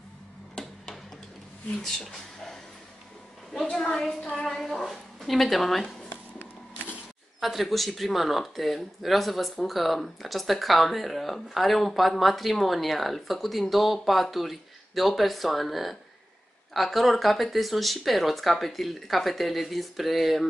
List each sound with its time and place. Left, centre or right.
1.8 s speech: centre
3.7 s a woman's voice: centre
4.5 s speech: centre
7.3 s speech: centre